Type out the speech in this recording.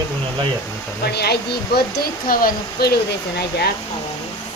લઈ જ નતા. પણ આજે બધુંય ખાવાનું પડ્યું રહેશે ને આજે આ ખાવાનું.